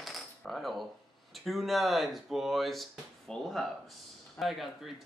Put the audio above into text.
Trial. 2 nines, boys. Full house. I got 3.